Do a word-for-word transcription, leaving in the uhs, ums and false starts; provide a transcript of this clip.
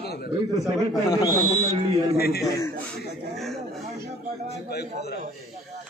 भाई तो सब।